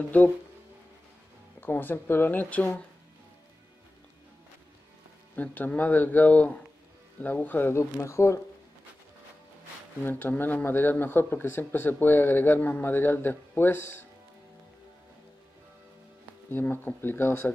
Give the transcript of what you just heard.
El dup, como siempre lo han hecho, mientras más delgado la aguja de dup mejor, y mientras menos material mejor, porque siempre se puede agregar más material después y es más complicado sacar.